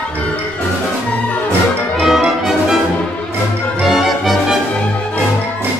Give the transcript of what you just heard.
(no speech)